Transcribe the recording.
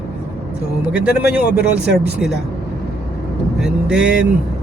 So maganda naman yung overall service nila. And then